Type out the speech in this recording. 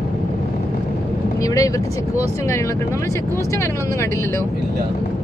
ഇനി ഇവിടെ ഇവർക്ക് ചെക്ക് പോസ്റ്റും കാര്യങ്ങളൊക്കെ ഉണ്ട്. നമ്മൾ ചെക്ക് പോസ്റ്റും കാര്യങ്ങളൊന്നും കണ്ടില്ലല്ലോ. ഇല്ല.